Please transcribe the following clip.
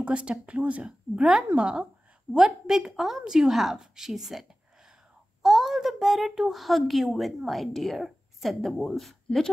Took a step closer. "Grandma, what big arms you have," she said. "All the better to hug you with, my dear," said the wolf. Little